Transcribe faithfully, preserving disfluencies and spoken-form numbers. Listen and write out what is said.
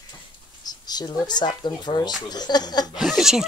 She looks at them first. She.